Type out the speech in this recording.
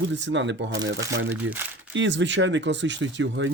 Буде ціна непогана, я так маю надію. І звичайний класичний.